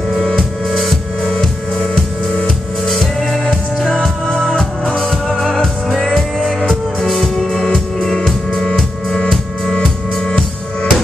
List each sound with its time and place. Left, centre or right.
0.4 s music: centre
2.9 s music: centre
4.5 s music: left
6.0 s music: centre
7.5 s music: centre
10.2 s music: left